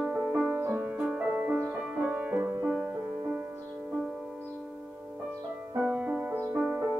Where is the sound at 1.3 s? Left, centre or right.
Right.